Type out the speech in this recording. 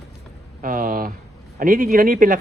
อันนี้จริงๆแล้วนี่เป็นรา